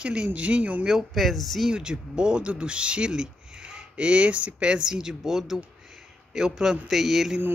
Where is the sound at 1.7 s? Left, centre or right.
Centre.